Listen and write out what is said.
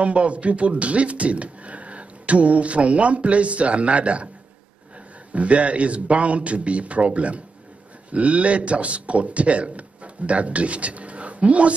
Number of people drifting from one place to another, there is bound to be problem. Let us curtail that drift. Most